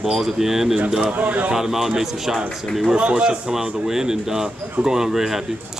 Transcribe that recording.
Balls at the end and got them out and made some shots. I mean, we were fortunate to come out with a win, and we're going home very happy.